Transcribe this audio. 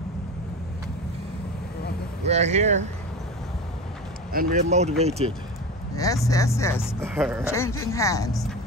We are here and we are motivated. Yes, yes, yes. Right. Changing hands.